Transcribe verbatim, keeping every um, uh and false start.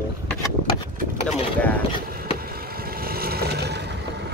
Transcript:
Cái mùng gà.